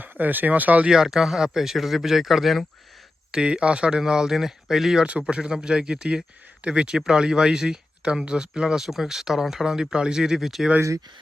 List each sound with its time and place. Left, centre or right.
0.0 s speech: right
0.9 s a man's voice: centre
3.3 s speech: centre
5.2 s speech: centre